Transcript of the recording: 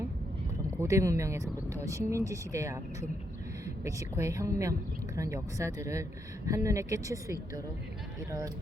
그런 고대 문명에서부터 식민지 시대의 아픔, 멕시코의 혁명, 그런 역사들을 한눈에 깨칠 수 있도록 이런.